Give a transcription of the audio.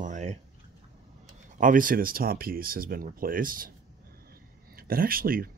Obviously this top piece has been replaced. That actually